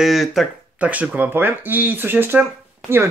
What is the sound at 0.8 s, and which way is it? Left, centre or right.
Speech, right.